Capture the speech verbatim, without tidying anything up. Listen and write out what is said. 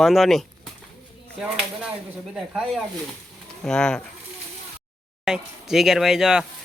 વાંધો નહીં. સેવડો બનાવી પછી બધા ખાઈ આગળ. હા, જીગરભાઈ જો.